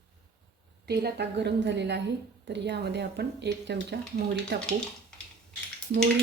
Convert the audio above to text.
तेल आता गरम झालेलं आहे, तर यामध्ये आपण 1 चमचा मोहरी टाकू. मोहरी.